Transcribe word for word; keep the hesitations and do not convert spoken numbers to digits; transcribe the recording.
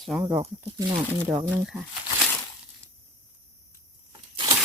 สองดอกพี่น้องมีดอกหนึ่งค่ะ